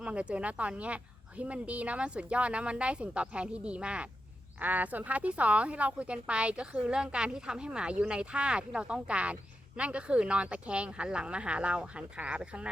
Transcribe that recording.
ำลังจะเจอนะตอนเนี้ยเฮ้ยมันดีนะมันสุดยอดนะมันได้สิ่งตอบแทนที่ดีมาก ส่วน part ที่ 2 ที่เราคุยกันไปก็คือเรื่องการที่ทำให้หมาอยู่ในท่าที่เราต้องการ นั่นก็คือนอนตะแคงหันหลังมาหาเราหันขาไปข้างหน้า